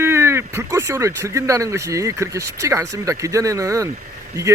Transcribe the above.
불꽃쇼를 즐긴다는 것이 그렇게 쉽지가 않습니다. 그전에는 이게